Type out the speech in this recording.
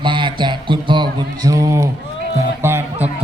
มาจากคุณพ่อบุญชูจากบ้านคำ